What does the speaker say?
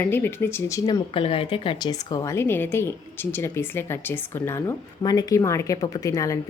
అండి, వీటిని చిన్న చిన్న ముక్కలుగా అయితే కట్ చేసుకోవాలి. నేనైతే చిన్న చిన్న పీసులే కట్ చేసుకున్నాను. మనకి మామిడికాయ పప్పు తినాలనిపిస్తే.